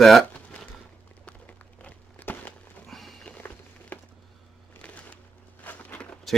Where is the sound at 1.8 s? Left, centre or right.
Left.